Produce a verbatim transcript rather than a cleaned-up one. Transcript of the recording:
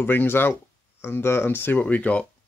Rings out and, uh, and see what we got.